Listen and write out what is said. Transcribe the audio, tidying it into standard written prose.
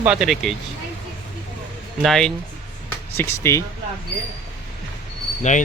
Battery cage? 960? 9.